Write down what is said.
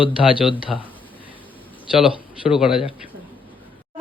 যোদ্ধা যোদ্ধা। চলো শুরু করা যাক।